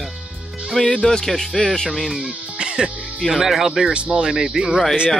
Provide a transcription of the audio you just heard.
I mean, it does catch fish. I mean, you no matter how big or small they may be. Right, yeah.